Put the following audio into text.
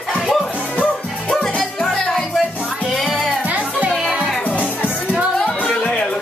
Yeah. That's fair. Look at Leia.